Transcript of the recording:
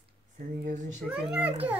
Senin gözün şekerlerden.